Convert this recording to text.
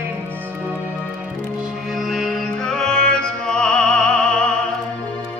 She lingers on.